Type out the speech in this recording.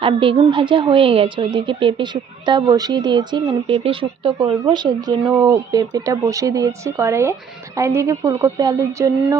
আর বেগুন ভাজা হয়ে গেছে, ওইদিকে পেঁপে শুক্তা বসিয়ে দিয়েছি, মানে পেঁপে শুক্তো করবো সেজন্য পেঁপেটা বসিয়ে দিয়েছি কড়াইয়ে। আর এদিকে ফুলকপি আলুর জন্য।